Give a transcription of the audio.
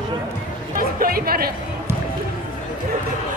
Oi, bare.